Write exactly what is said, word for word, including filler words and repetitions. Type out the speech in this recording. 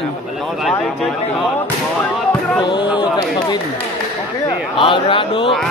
អូ តែខវិនអរ៉ាដូ។